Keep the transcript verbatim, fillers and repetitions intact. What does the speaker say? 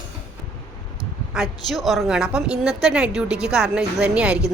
അച്ചു ഉറങ്ങുകയാണ്. അപ്പം ഇന്നത്തെ നൈറ്റ് ഡ്യൂട്ടിക്ക് കാരണം ഇത് തന്നെയായിരിക്കും.